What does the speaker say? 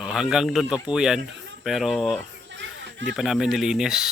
Hanggang doon pa po yan, pero hindi pa namin nilinis.